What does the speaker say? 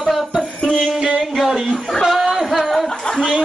パ人間狩り。人。